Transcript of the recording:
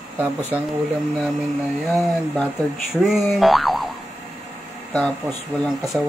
Tapos ang ulam namin ayan, buttered shrimp. Tapos walang kasawa.